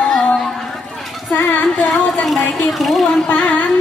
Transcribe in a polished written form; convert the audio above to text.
San ꞌtưa chắng đảy kỉ phú ꞌhuôm pán